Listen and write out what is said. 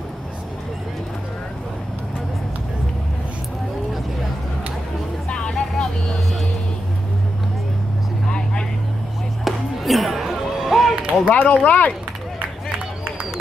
All right, all right.